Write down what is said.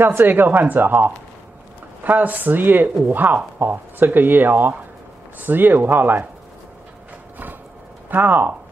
像这个患者哈，他10月5号哦，这个月哦，10月5号来，他哈。